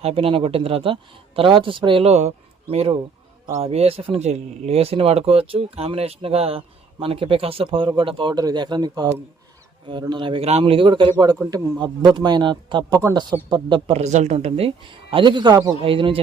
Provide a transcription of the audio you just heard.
Happy nano కొట్టిన తర్వాత స్ప్రేలో మీరు బిఎస్ఎఫ్ నుంచి లియోసిన్ వాడుకోవచ్చు. కాంబినేషన్గా మనకి పికాసో పవర్ కూడా పౌడర్, ఇది ఎకరానికి 250 గ్రాములు, ఇది కూడా కలిపి వాడుకుంటే అద్భుతమైన తప్పకుండా super duper result ఉంటుంది. అధిక కాపు 5 నుంచి